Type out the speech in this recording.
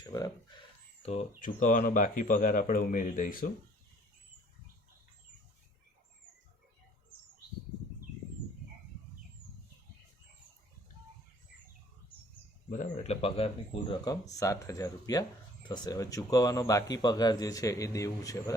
બરાબર? તો ચૂકવવાનો બાકી પગાર આપણે ઉમેરી દઈશું. બરાબર? એટલે પગારની કુલ રકમ 7,000 રૂપિયા થશે. હવે ચૂકવવાનો બાકી પગાર જે છે એ દેવું છે, બરાબર?